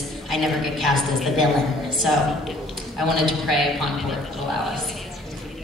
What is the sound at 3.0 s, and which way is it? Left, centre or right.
A woman's voice, centre.